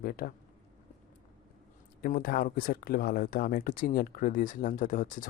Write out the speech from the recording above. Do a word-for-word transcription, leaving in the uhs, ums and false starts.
এটা। এর মধ্যে আরও কিছু অ্যাড করলে ভালো হতো। আমি একটু চিনি অ্যাড করে দিয়েছিলাম যাতে হচ্ছে।